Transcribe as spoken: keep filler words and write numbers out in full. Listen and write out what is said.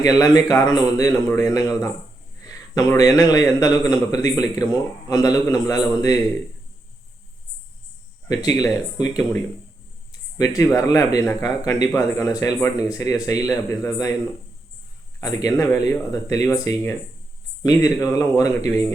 எல்லாமே காரணம் வந்து நம்மளோட எண்ணங்கள் தான். நம்மளோட எண்ணங்களை எந்த அளவுக்கு நம்ம பிரதிபலிக்கிறோமோ அந்த அளவுக்கு நம்மளால் வந்து வெற்றிகளை குவிக்க முடியும். வெற்றி வரலை அப்படின்னாக்கா கண்டிப்பாக அதுக்கான செயல்பாடு நீங்கள் சரியாக செய்யலை அப்படின்றது தான் எண்ணம். அதுக்கு என்ன வேலையோ அதை தெளிவாக செய்யுங்க. மீதி இருக்கிறதெல்லாம் ஓரம் கட்டி வைங்க.